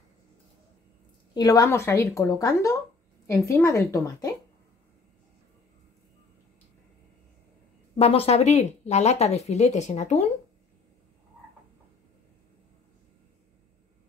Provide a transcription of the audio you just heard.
Y lo vamos a ir colocando encima del tomate. Vamos a abrir la lata de filetes en atún.